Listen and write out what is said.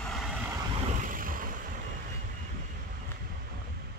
(no speech)